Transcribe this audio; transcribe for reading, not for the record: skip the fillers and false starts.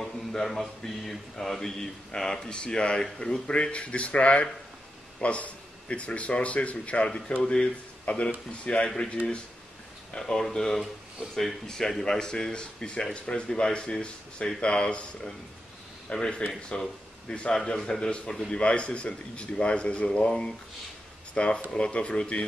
There must be the PCI root bridge described, plus its resources which are decoded, other PCI bridges, or the, let's say, PCI devices, PCI Express devices, SATAs, and everything. So these are just headers for the devices, and each device has a long stuff, a lot of routines.